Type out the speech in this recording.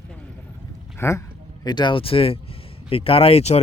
হ্যাঁ, এটা হচ্ছে এই কারাইচর।